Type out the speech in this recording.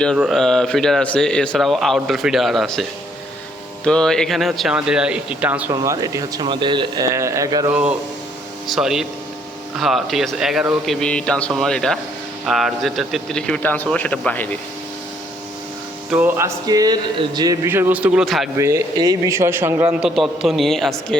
Feeder আছে, এছাড়াও outdoor feeder আছে। তো এখানে হচ্ছে আমাদের একটি ট্রান্সফরমার, এটি হচ্ছে আমাদের 11, সরি হ্যাঁ ঠিক আছে, 11 কেভি ট্রান্সফরমার এটা। আর যেটা 33 কেভি ট্রান্সফরমার সেটা বাইরে। তো আজকের যে বিষয়বস্তুগুলো থাকবে এই বিষয় সংক্রান্ত তথ্য নিয়ে আজকে।